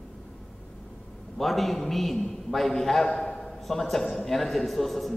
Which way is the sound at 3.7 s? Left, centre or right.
Centre.